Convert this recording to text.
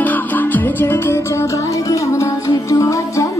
चढ़ चढ़ के चौबारे ते रमना स्वीटू आजा।